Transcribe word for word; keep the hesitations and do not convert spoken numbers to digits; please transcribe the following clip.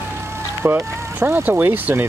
But try not to waste anything.